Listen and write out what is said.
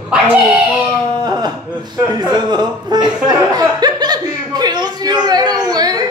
Oh, he's a little pussy. Kills you right away.